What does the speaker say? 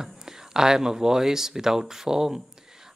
I am a voice without form.